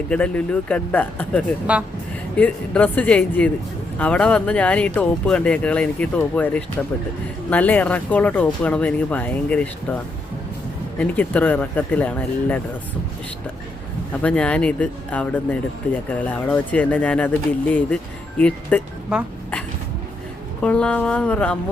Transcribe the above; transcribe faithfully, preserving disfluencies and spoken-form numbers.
ഞങ്ങളുടെ ലുലു കണ്ട ഈ ഡ്രസ്സ് ചേഞ്ച് ചെയ്ത് അവിടെ വന്ന് ഞാൻ ഈ ടോപ്പ് കണ്ട ചക്കരകളെ, എനിക്ക് ഈ ടോപ്പ് ഭയങ്കര ഇഷ്ടപ്പെട്ട്. നല്ല ഇറക്കമുള്ള ടോപ്പ് കാണുമ്പോൾ എനിക്ക് ഭയങ്കര ഇഷ്ടമാണ്. എനിക്ക് ഇത്ര ഇറക്കത്തിലാണ് എല്ലാ ഡ്രസ്സും ഇഷ്ടം. അപ്പം ഞാനിത് അവിടെ നിന്ന് എടുത്ത് ചക്കരകളെ, അവിടെ വെച്ച് തന്നെ ഞാനത് ബില്ല് ചെയ്ത് ഇട്ട്. കൊള്ളാവാന്ന് പറഞ്ഞ അമ്മ.